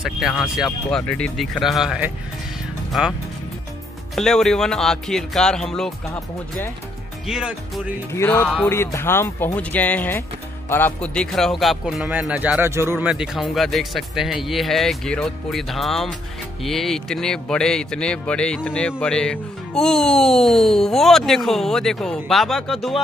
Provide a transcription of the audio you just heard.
सकते हैं, यहाँ से आपको ऑलरेडी दिख रहा है। हाँ हेलो एवरीवन, आखिरकार हम लोग कहाँ पहुँच गए? गिरौदपुरी धाम पहुँच गए हैं। और आपको दिख रहा होगा, आपको मैं नज़ारा जरूर मैं दिखाऊंगा। देख सकते हैं ये है गिरौदपुरी धाम। ये इतने बड़े इतने बड़े इतने बड़े, वो देखो, वो देखो बाबा का दुआ।